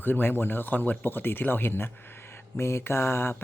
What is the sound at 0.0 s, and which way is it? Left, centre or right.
A man's voice, left.